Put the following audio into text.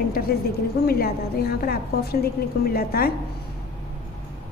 Interface देखने को मिल जाता है। तो यहाँ पर आपको ऑप्शन देखने को मिल जाता है।